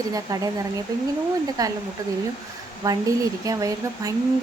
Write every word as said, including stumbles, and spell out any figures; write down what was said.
ഞാൻ കടയിൽ നിന്ന് ഇറങ്ങിയപ്പോൾ ഇങ്ങനെയോ എന്റെ കാലിൽ മുട്ട് തിരിഞ്ഞു. വണ്ടിയിലിരിക്കാൻ വയ്യായിരുന്നു, ഭയങ്കര.